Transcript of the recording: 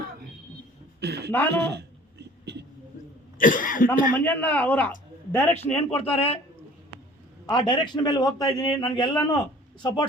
ನಾನು ನಮ್ಮ ಮಂಜಣ್ಣ ಅವರ ಡೈರೆಕ್ಷನ್ ಏನು ಕೊಡ್ತಾರೆ, ಆ ಡೈರೆಕ್ಷನ್ ಮೇಲೆ ಹೋಗ್ತಾ ಇದ್ದೀನಿ. ನನಗೆಲ್ಲನೂ ಸಪೋರ್ಟ್.